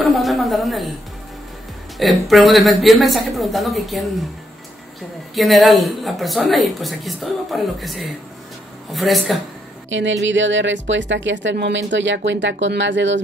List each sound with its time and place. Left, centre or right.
0.0 s a sound: centre
2.0 s a woman's voice: centre
5.3 s a woman's voice: centre
9.8 s speech: right